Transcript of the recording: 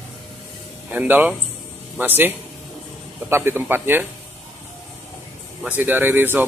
Handle masih tetap di tempatnya, masih dari Rizoma.